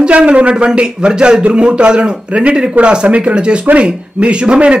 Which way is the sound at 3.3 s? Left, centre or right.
Right.